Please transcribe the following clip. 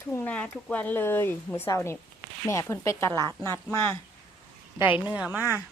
ทุ่งนาทุกวันเลย มื้อเช้านี่แม่เพิ่นไปตลาดนัดมา ได้เนื้อมา